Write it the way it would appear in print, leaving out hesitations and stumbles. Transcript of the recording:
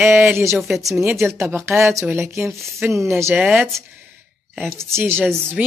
عالية، جاو فيها 8 ديال الطبقات، ولكن في النجاة عرفتي جا زوين.